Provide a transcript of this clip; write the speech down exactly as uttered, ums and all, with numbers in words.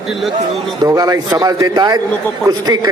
दोघालाही समाज देत आहेत. कुस्ती.